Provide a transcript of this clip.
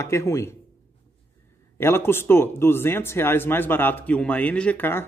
Que é ruim. Ela custou R$ 200 mais barato que uma NGK.